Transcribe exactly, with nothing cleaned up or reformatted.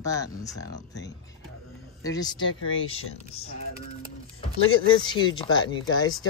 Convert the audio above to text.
Buttons, I don't think. They're just decorations. Patterns. Look at this huge button, you guys.